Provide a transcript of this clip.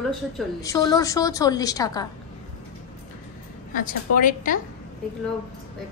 1640। 1640 টাকা। আচ্ছা, পরেরটা? এগুলো।